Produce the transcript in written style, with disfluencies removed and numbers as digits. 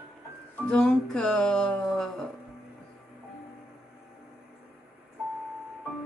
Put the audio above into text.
Donc,